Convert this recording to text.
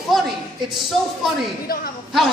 Funny. It's so funny how